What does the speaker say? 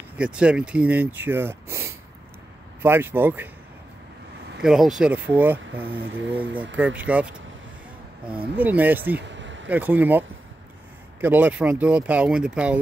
You got 17-inch 5-spoke. Got a whole set of four. They're all curb scuffed. A little nasty. Got to clean them up. Got a left front door, power window, power